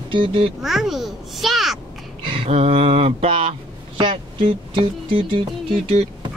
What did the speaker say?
Do do. Mommy shark. Ba shark do do do do do do.